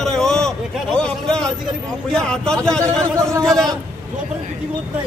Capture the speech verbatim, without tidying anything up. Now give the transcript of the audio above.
हो अहो, आपल्या आपल्या हातातले अधिकारी पळून गेले. जोपर्यंत मिटिंग होत नाही.